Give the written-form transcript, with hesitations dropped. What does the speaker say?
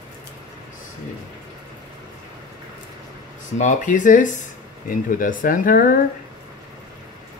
See. Small pieces into the center.